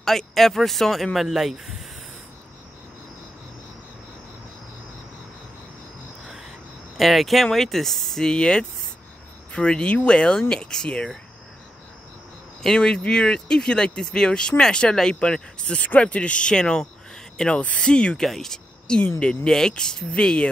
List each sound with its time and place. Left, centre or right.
0.0 s speech: centre
7.0 s speech: centre
12.7 s speech: left
15.8 s speech: left
18.2 s speech: centre